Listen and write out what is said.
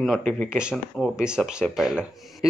Notification, वो भी सबसे पहले।